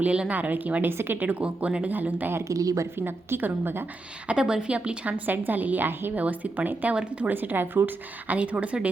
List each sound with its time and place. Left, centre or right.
0.0 s a woman's voice: right
0.9 s a woman's voice: right
1.2 s speech: right
2.4 s speech: right
2.9 s a woman's voice: right
4.3 s a woman's voice: centre
5.2 s speech: right
6.1 s a woman's voice: right
7.3 s speech: right
8.4 s a woman's voice: right